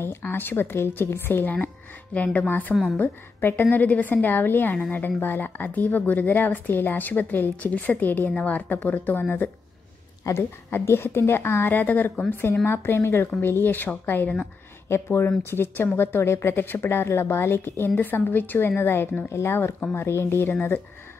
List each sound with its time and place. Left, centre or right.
0.2 s speech: left
12.6 s a woman's voice: left
14.9 s a woman's voice: left